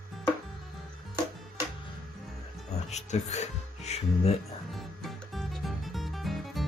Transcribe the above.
Açtık. Şimdi.